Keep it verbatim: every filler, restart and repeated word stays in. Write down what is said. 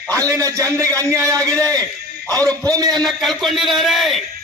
ಅಲ್ಲಿನ ಜನರಿಗೆ ಅನ್ಯಾಯ ಆಗಿದೆ, ಅವರು ಭೂಮಿಯನ್ನ ಕಳ್ಕೊಂಡಿದ್ದಾರೆ.